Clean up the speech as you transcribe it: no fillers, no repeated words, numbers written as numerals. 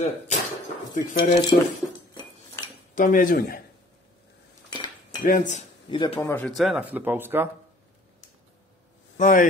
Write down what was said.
Tych fereczów to miedziunie. Więc idę po nożyce na chwilę pauzka. No i